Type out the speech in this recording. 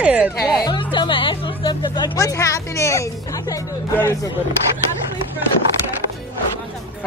Okay. I'm gonna tell my actual stuff because I can't. What's happening? I can't do it. That is so funny. It's honestly from a long time ago.